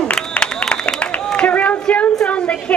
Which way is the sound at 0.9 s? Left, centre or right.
Left.